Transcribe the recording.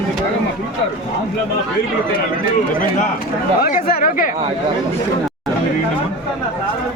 Okay sir, okay.